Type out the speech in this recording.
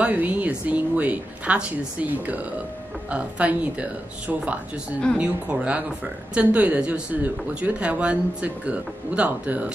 要原因也是因为它其实是一个翻译的说法，就是 New Choreographer，针对的就是我觉得台湾这个舞蹈的。